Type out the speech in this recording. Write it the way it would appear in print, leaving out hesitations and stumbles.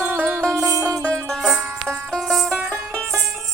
(no speech)